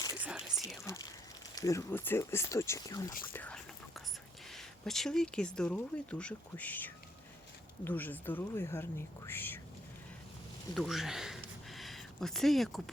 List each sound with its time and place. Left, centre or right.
0.2 s whispering: centre
0.9 s speech: centre
10.8 s speech: centre